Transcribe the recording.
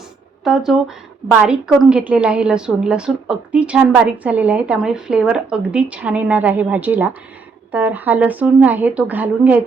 तर जो बारीक करून घेतलेला आहे लसूण, लसूण अगदी छान बारीक झालेला आहे, त्यामुळे फ्लेवर अगदी छान येणार आहे भाजीला. तर हा लसूण आहे तो घालून घ्यायचा.